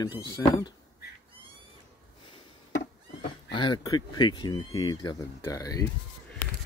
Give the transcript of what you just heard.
Gentle sound. I had a quick peek in here the other day.